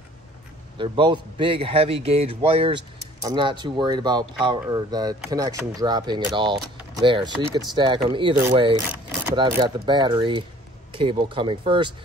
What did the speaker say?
They're both big, heavy gauge wires. I'm not too worried about power or the connection dropping at all there. So you could stack them either way, but I've got the battery cable coming first.